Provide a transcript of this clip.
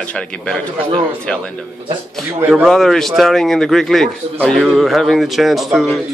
I try to get better towards the tail end of it. Your brother is starting in the Greek League. Are you having the chance to